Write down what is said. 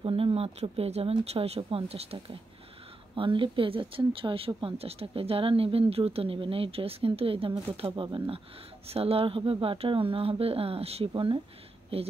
মাত্র পেয়ে যাবেন 650 টাকায়। অনলি পেয়ে যাচ্ছেন 650 টাকায়। যারা নেবেন দ্রুত নেবেন, এই ড্রেস কিন্তু এই দামে কোথাও পাবেন না। সালোয়ার হবে বাটার, অন্য হবে শিফনের। এই যে।